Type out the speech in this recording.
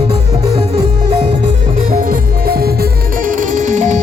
(no speech)